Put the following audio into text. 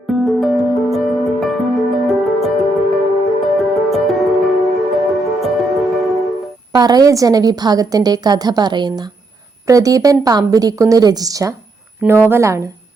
പറയ ജനവിഭാഗത്തിന്റെ കഥ പറയുന്ന പ്രദീപൻ പാമ്പിരിക്കുന്ന് രചിച്ച നോവലാണ്.